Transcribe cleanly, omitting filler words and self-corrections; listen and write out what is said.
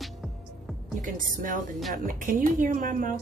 You can smell the nutmeg. Can you hear my mouth?